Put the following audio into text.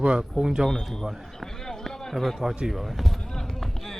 ဘက်ဘုန်းကျောင်းနဲ့တူပါတယ်။အဲ့ဘက်သွားကြည့်ပါမယ်။